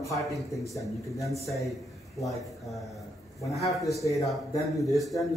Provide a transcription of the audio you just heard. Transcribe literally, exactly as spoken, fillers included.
Piping things then. You can then say, like, uh, when I have this data, then do this, then do